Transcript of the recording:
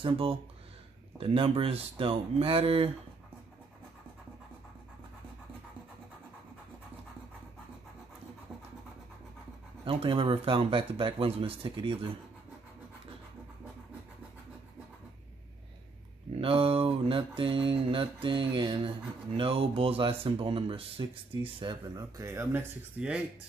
Symbol. The numbers don't matter. I don't think I've ever found back-to-back ones on this ticket either. No, nothing, nothing, and no bullseye symbol number 67. Okay, up next, 68.